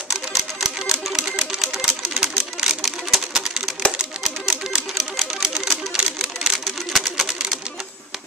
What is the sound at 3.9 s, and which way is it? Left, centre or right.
Typewriter, centre.